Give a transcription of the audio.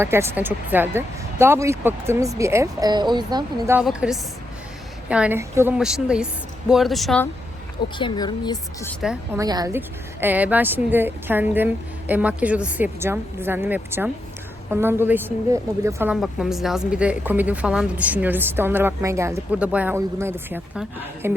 Gerçekten çok güzeldi. Daha bu ilk baktığımız bir ev. O yüzden hani daha bakarız. Yani yolun başındayız. Bu arada şu an okuyamıyorum. Jysk işte ona geldik. Ben şimdi kendim makyaj odası yapacağım. Düzenleme yapacağım. Ondan dolayı şimdi mobilya falan bakmamız lazım. Bir de komodin falan da düşünüyoruz. İşte onlara bakmaya geldik. Burada bayağı uygunaydı fiyatlar. Hem